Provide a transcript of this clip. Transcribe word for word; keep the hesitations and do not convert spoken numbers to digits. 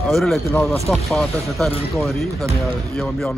Að öðru leyti náðum við að stoppa það sem þær eru góðar í, þannig að ég var mjög ánægður.